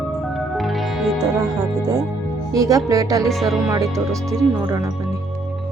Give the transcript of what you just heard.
ಈ ಥರ ಆಗಿದೆ. ಈಗ ಪ್ಲೇಟಲ್ಲಿ ಸರ್ವ್ ಮಾಡಿ ತೋರಿಸ್ತೀನಿ, ನೋಡೋಣ ಬನ್ನಿ.